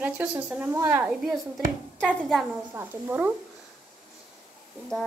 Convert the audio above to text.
Vratio sam se na mora i bio sam 3, 4 dana u Zlatiboru. Da.